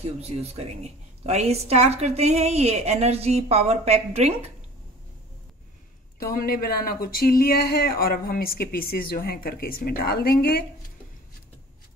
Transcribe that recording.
Cubes use करेंगे। तो आइए स्टार्ट करते हैं ये energy power pack drink. तो हमने बनाना को छील लिया है और अब हम इसके पीसेस जो हैं करके इसमें डाल देंगे।